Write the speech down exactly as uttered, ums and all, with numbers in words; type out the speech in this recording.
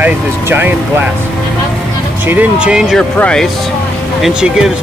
This giant glass. She didn't change her price, and she gives.